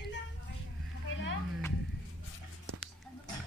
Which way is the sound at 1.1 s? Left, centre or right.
Left.